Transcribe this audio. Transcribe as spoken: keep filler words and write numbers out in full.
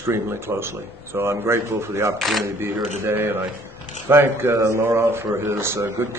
Extremely closely. So I'm grateful for the opportunity to be here today, and I thank uh, Laurent for his uh, good.